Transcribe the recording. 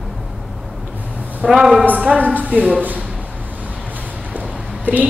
Правый выскальзывает вперед. 3.